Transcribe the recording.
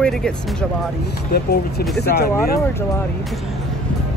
Way to get some gelati. Step over to the side. Is it gelato or gelati?